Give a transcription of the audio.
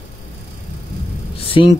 5.